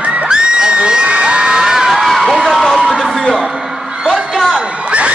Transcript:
Also, großer Applaus bitte für Wolfgang!